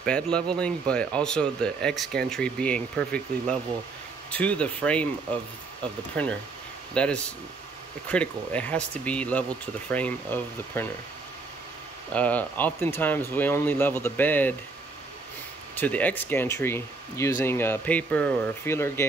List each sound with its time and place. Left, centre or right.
0.0 s speech: centre
6.9 s speech: centre
12.1 s speech: centre
15.8 s speech: centre